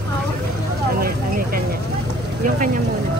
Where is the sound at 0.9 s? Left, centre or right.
Right.